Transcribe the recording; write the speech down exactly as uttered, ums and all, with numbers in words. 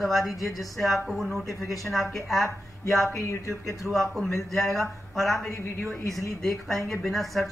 दबा दीजिए, जिससे आपको वो नोटिफिकेशन आपके ऐप या आपके यूट्यूब के थ्रू आपको मिल जाएगा और आप मेरी वीडियो इजीली देख पाएंगे बिना सर्च।